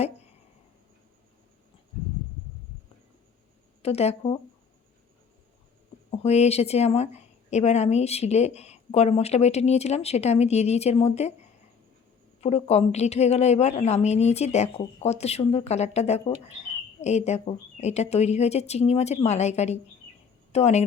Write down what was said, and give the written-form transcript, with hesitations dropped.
তো দেখো হয়ে এসেছে আমার। এবার আমি শিলে গরম মশলা বেটে নিয়েছিলাম, সেটা আমি দিয়ে দিয়েছি এর মধ্যে। পুরো কমপ্লিট হয়ে গেল। এবার নামিয়ে নিয়েছি। দেখো কত সুন্দর কালারটা দেখো, এই দেখো এটা তৈরি হয়েছে চিংড়ি মাছের মালাইকারি। তো অনেক।